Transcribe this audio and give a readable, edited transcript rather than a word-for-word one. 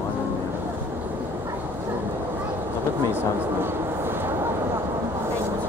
Ano niya. Dapat may sounds mo.